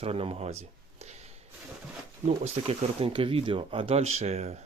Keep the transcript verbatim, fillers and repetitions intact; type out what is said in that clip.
Нейтральному газі. Ну, ось таке коротеньке відео, а далі.